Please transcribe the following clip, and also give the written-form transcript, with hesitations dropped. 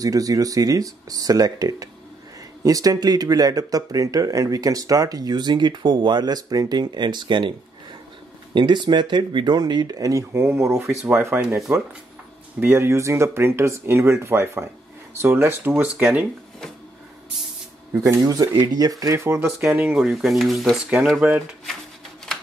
00 series, select it. Instantly it will add up the printer and we can start using it for wireless printing and scanning. In this method, we don't need any home or office Wi-Fi network. We are using the printer's inbuilt Wi-Fi. So let's do a scanning. You can use the ADF tray for the scanning, or you can use the scanner bed.